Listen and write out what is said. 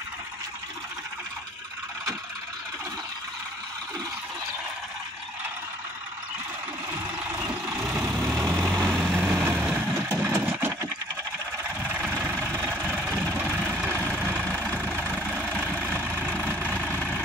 (no speech)